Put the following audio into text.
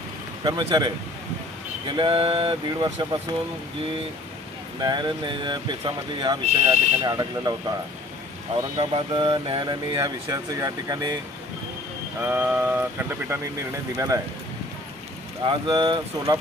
कर्मचारी आहेत. गेल्या 1.5 वर्षापासून जी न्यायालयीन पेचामध्ये ह्या विषय या ठिकाणी अडकलेला होता, औरंगाबाद न्यायालयाने ह्या विषयाचं या ठिकाणी खंडपीठाने निर्णय दिलेला आहे. आज सोलापूर.